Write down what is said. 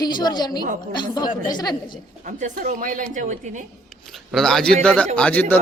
ईश्वर चरणी भावपूर्ण श्रद्धांजली. आमच्या सर्व महिलांच्या वतीने. अजितदादा.